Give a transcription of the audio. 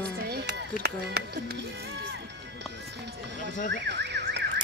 Good girl.